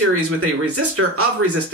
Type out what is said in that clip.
Series with a resistor of resistance.